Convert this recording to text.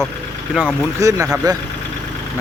พี่น้องก็หมุนขึ้นนะครับเด้อ